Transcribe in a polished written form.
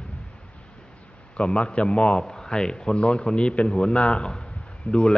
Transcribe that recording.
ก็มักจะมอบให้คนโน้นคนนี้เป็นหัวหน้า ดูแล